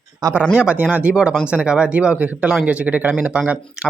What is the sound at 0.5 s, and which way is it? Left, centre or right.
Speech, centre.